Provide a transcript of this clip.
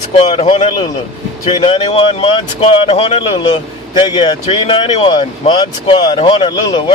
Squad Honolulu. 391 Mod Squad Honolulu. Take it 391 Mod Squad Honolulu.